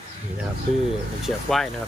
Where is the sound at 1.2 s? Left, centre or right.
Centre.